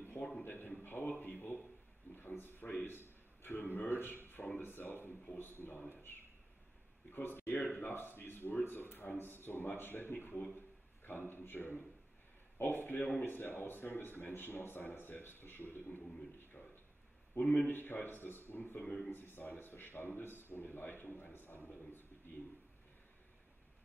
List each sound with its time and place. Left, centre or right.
0.4 s a man's voice: left
2.1 s a sound: left
2.7 s a man's voice: left
7.1 s speech: left
17.3 s a man's voice: left
17.6 s speech: left